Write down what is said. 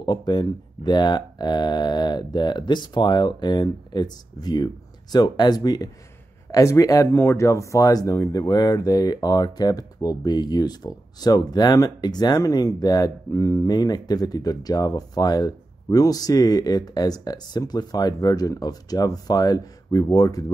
Open this file in its view. So as we add more Java files, knowing that where they are kept will be useful. So examining that MainActivity.java file, we will see it as a simplified version of Java file we worked